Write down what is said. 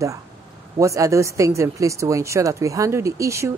What are those things in place to ensure that we handle the issue